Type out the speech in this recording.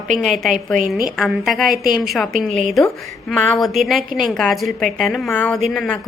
Shopping అయితే అయిపోయింది. అంతగా అయితే ఏం షాపింగ్ లేదు. మా వదినకి నేను గాజులు పెట్టాను. మా వదిన నాకు.